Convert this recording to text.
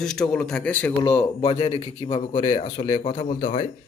বৈশিষ্ট্যগুলো থাকে সেগুলো বজায় রেখে কীভাবে করে আসলে কথা বলতে হয়।